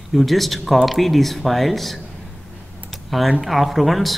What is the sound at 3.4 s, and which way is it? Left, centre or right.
Speech, centre.